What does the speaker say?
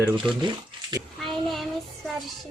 జరుగుతుంది. My name is Varshini.